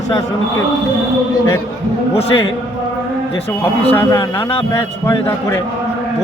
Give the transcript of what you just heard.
প্রশাসনকে বসে যেসব অফিসাররা নানা প্যাচ পয়দা করে।